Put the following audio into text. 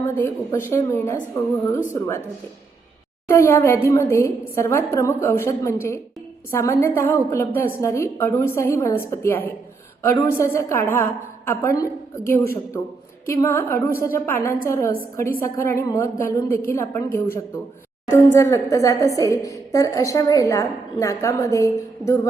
मध्ये उपशय मिळण्यास हळूहळू सुरुवात होते. तर या व्याधीमध्ये सर्वात प्रमुख औषध म्हणजे सामान्यतः उपलब्ध असणारी अडुळसा ही वनस्पती आहे. अडुळसाचा काढा आपण घेऊ शकतो किंवा अडुळसाच्या पानांचा रस खडीसाखर आणि मध घालून देखील आपण घेऊ शकतो. त्यातून जर रक्त जात असेल तर अशा वेळेला नाकामध्ये दुर्वा.